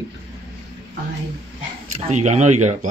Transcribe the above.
I know you got up.